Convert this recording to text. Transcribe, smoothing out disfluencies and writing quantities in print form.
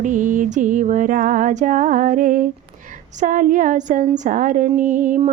જીવ રાજા રે, ચાલ્યા સંસારની.